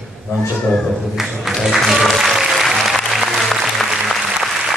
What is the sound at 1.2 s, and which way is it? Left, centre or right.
Speech, centre.